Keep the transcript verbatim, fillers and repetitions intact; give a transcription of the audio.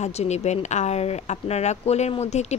নেবেন। আর আপনারা কোলের মধ্যে একটি।